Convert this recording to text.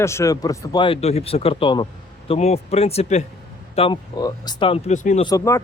Теж приступають до гіпсокартону. Тому, в принципі, там стан плюс-мінус однаковий.